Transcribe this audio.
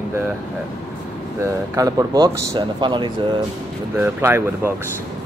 The cardboard box, and finally the plywood box.